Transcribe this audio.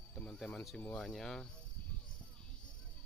Teman-teman semuanya.